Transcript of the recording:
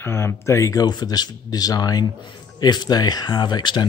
There you go for this design. If they have extended.